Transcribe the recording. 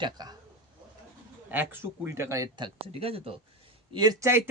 টাকা, 120 টাকা রেট থাকছে, ঠিক আছে? তো এর চাইতে।